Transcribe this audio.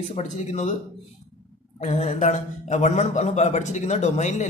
പഠിച്ചിരിക്കുന്നത് എന്താണ്? 1 1 പഠിച്ചിരിക്കുന്നത് ഡൊമൈനിലെ.